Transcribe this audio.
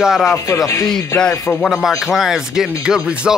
Shout out for the feedback for one of my clients getting good results.